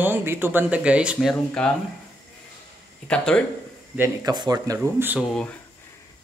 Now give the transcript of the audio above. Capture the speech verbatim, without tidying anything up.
Dito banda guys, meron kang ika-third, then ika-fourth na room. So,